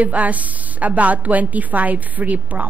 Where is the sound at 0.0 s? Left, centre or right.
Right.